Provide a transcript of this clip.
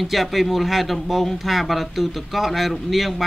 បញ្ជាក់ពីមូលហេតុដំបូងថា បាទូទឹកកកដែលរូបនាង។